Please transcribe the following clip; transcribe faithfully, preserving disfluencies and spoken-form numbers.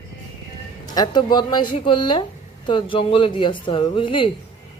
এত বদমাইশি করলে তো জঙ্গলে দিয়ে আসতে হবে, বুঝলি?